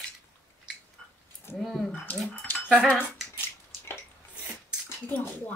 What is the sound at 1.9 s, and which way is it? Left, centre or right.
Speech, left.